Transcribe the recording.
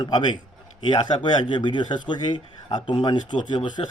পাবে, এই আশা করে আজকে ভিডিও শেষ করছি। আর তোমরা নিশ্চয়ই অতি অবশ্যই।